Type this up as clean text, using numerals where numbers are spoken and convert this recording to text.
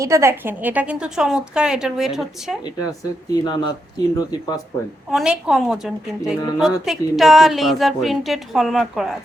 এটা দেখেন, এটা কিন্তু চমৎকার। এটার ওয়েট হচ্ছে, এটা আছে 3 আনা 3 রতি 5 পয়েন্ট। অনেক কম ওজন কিন্তু এগুলো। 3 আনা 3 রতি 5 প্রত্যেকটা laser point. Printed hallmark করা আছে।